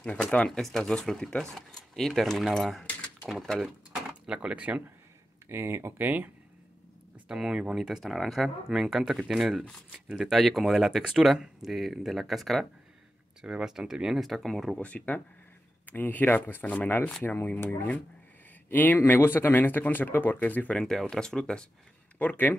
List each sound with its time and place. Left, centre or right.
0.0 s speech: centre
0.5 s speech: centre
3.6 s speech: centre
5.5 s speech: right
6.0 s speech: right
7.2 s speech: centre
13.4 s speech: centre
14.8 s speech: centre
20.8 s speech: centre
22.2 s speech: left